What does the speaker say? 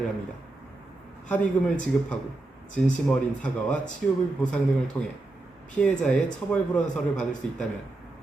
합니다. 합의금을 지급하고 진심 어린 사과와 치료비 보상 등을 통해 피해자의 처벌 불원서를 받을 수 있다면.